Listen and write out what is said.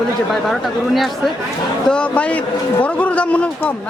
বলি যে ভাই 12টা গরু নিয়ে আসছে। তো ভাই বড় গরুর দাম মনে হয় কম না?